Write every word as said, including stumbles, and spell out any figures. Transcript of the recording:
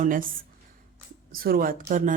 लावण्यास सुरुवात करणार.